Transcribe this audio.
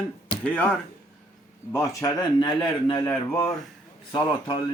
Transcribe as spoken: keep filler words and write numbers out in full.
Hıyar, bahçede neler neler var. Salatalık.